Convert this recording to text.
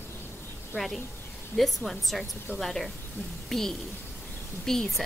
Ready? This one starts with the letter B. B.